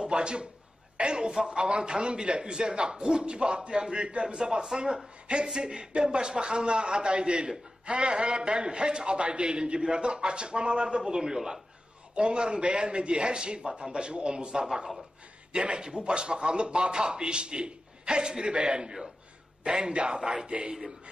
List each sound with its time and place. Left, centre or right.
0.0 s a sound: right
0.9 s speech: right
1.3 s speech: centre
1.6 s speech: right; by 11.6 s centre
12.2 s speech: right